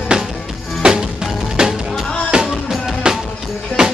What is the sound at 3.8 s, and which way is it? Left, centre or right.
Music, right.